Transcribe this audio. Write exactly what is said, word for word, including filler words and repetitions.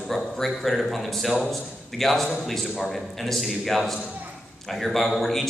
Brought great credit upon themselves, the Galveston Police Department, and the City of Galveston. I hereby award each